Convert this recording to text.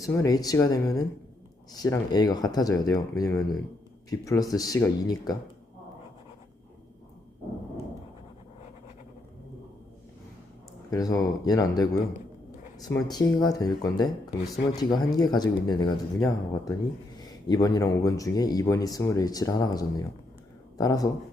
Small h가 되면은 C랑 A가 같아져야 돼요. 왜냐면은 B 플러스 C가 2니까. 그래서 얘는 안 되고요. Small t가 될 건데, 그러면 small t가 한 개 가지고 있는 애가 누구냐 하고 봤더니 2번이랑 5번 중에 2번이 small h를 하나 가졌네요. 따라서.